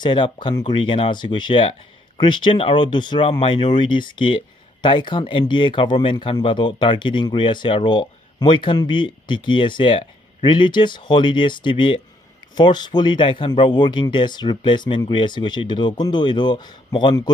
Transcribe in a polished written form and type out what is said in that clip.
Set up khan kuri kena ase koishe. Christian aro dusra minorities ke tai khan NDA government khan pra toh targeting kuri ase aro moi khan bi dikhi ase. Religious holidays te bi forcefully tai khan pra working days replacement kuri ase koishe. Etu toh kuntu etu moikhan.